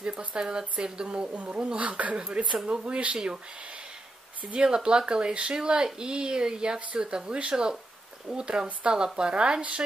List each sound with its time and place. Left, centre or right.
0.0 s speech: right
2.1 s speech: centre
4.4 s speech: right